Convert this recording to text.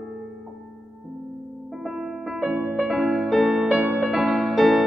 (no speech)